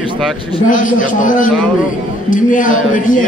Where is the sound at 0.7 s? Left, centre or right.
Left.